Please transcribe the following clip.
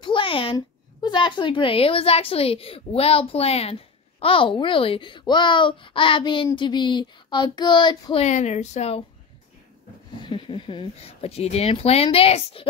Plan was actually great. It was actually well planned. Oh, really? Well, I happen to be a good planner, so. But you didn't plan this!